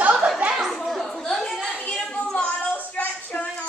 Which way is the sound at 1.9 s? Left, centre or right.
Left.